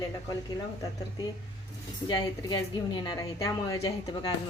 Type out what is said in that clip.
Call केला होता, तर ते जे आहे तर गॅस घेऊन येणार आहे. त्यामुळे जे आहे ते बघा आज.